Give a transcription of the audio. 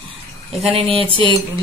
এখানে নিয়েছি।